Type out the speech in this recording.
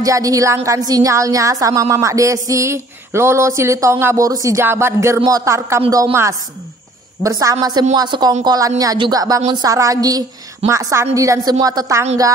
Dihilangkan sinyalnya sama Mama Desi, Lolo Silitonga Boru Sijabat, Germo Tarkam Domas. Bersama semua sekongkolannya juga Bangun Saragi, Mak Sandi dan semua tetangga.